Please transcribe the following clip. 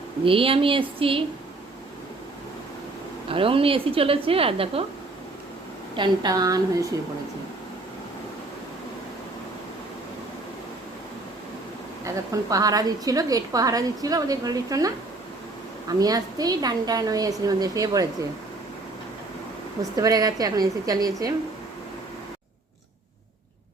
যেই আমি এসছি আর অমনি এসি চলেছে, আর দেখো টান টান হয়ে শুয়ে পড়েছে। এতক্ষণ পাহারা দিচ্ছিল, গেট পাহারা দিচ্ছিল আমাদের গলির না, আমি আসতেই টান টান হয়ে এসির মধ্যে শুয়ে পড়েছে। বুঝতে পেরে গেছে এখন এসি চালিয়েছে।